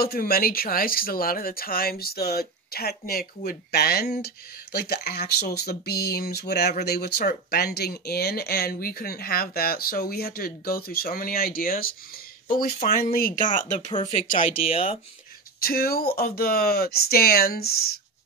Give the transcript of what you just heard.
Through many tries because a lot of the times the Teknic would bend, like the axles, the beams, whatever, they would start bending in, and we couldn't have that, so we had to go through so many ideas, but we finally got the perfect idea. Two of the stands